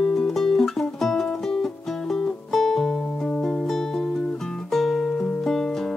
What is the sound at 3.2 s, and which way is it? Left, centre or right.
Music, centre.